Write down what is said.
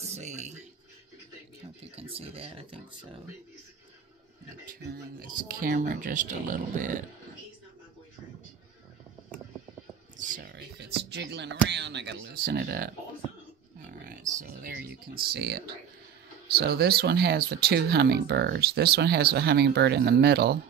See. Hope you can see that. I think so. Let me turn this camera just a little bit. Sorry if it's jiggling around. I got to loosen it up. All right, so there you can see it. So this one has the two hummingbirds. This one has a hummingbird in the middle.